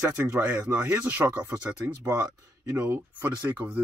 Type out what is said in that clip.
Settings right here. Now here's a shortcut for settings, but you know, for the sake of